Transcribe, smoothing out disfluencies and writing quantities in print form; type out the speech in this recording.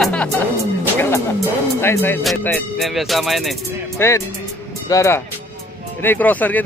Said. Ini yang biasa main nih. Said, udah. Ini crosser gitu.